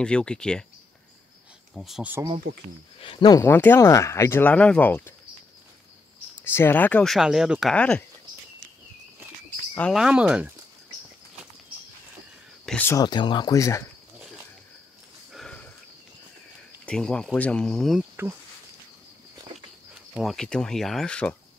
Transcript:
Ver o que que é. Vamos só um pouquinho. Não, vamos até lá. Aí de lá nós volta. Será que é o chalé do cara? Ah lá, mano. Pessoal, tem alguma coisa. Tem alguma coisa muito. Bom, aqui tem um riacho, ó.